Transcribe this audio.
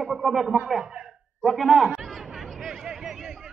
ಕುತ್ಕೋಬೇಕು ಮಕ್ಕಳೇ, ಓಕೆನಾ?